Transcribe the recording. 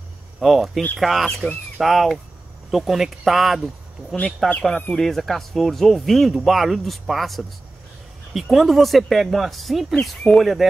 Ó, tem casca, tal. Tô conectado com a natureza, com as flores, ouvindo o barulho dos pássaros. E quando você pega uma simples folha dessa